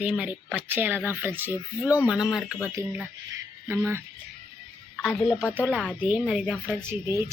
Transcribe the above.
அதே மாதிரி பச்சை இலை தான் ஃப்ரெண்ட்ஸ். எவ்வளோ மணமாக இருக்குது பார்த்தீங்களா? நம்ம அதில் பார்த்தோம்ல அதே மாதிரி தான் ஃப்ரெண்ட்ஸ் இதே.